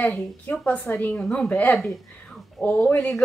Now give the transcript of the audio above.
Que o passarinho não bebe, ou ele